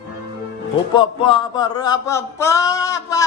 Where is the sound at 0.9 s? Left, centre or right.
Centre.